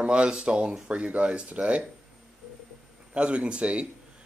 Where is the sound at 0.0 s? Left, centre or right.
Right.